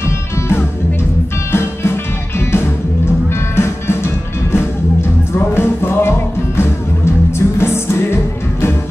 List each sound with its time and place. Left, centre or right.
1.5 s music: left